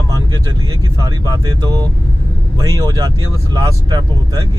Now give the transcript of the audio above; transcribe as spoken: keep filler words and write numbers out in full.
मान के चलिए कि सारी बातें तो वहीं हो जाती हैं, बस लास्ट स्टेप होता है कि।